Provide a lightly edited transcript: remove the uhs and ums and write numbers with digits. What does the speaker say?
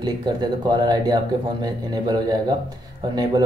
Click करते हैं तो कॉलर आईडी आपके फ़ोन में इनेबल हो जाएगा और इनेबल।